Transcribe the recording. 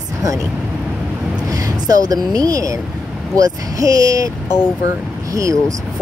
honey. So the men was head over heels.